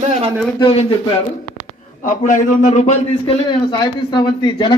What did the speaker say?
నా నిరుద్యోగం చెప్పారు. అప్పుడు 500 రూపాయలు తీసుకెళ్ళి నేను సాహితీ స్రవంతి జన.